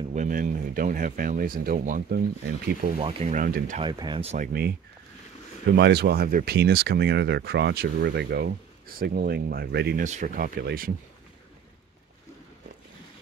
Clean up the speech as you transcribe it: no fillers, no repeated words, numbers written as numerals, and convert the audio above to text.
Women who don't have families and don't want them, and people walking around in tie pants like me, who might as well have their penis coming out of their crotch everywhere they go, signaling my readiness for copulation.